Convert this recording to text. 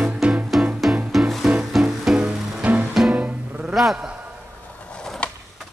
Rata.